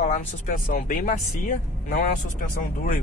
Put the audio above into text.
Falar na suspensão bem macia, não é uma suspensão dura.